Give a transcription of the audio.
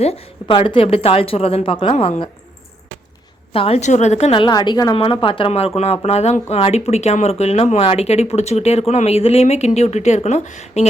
இப்போ அடுத்து எப்படி தாளிச்சு விட்றதுன்னு பார்க்கலாம் வாங்க. தாளிச்சு விட்றதுக்கு நல்லா அடிகனமான பாத்திரமாக இருக்கணும். அப்படின்னா தான் அடி பிடிக்காமல் இருக்கும். இல்லைன்னா அடிக்கடி பிடிச்சிக்கிட்டே இருக்கணும். நம்ம இதுலேயுமே கிண்டி விட்டுட்டே இருக்கணும். நீங்கள்.